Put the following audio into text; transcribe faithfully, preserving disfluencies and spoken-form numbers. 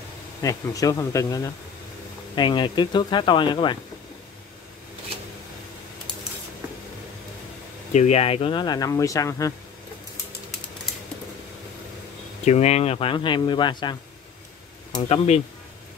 Đây, một số thông tin của nó. Đèn này kích thước khá to nha các bạn. Chiều dài của nó là năm mươi xăng ti mét ha. Chiều ngang là khoảng hai mươi ba xăng ti mét. Còn tấm pin.